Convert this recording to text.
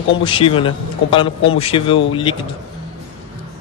Combustível, né? Comparando com combustível líquido.